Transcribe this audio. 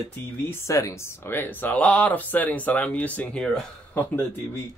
TV settings. Okay, it's a lot of settings that I'm using here on the TV.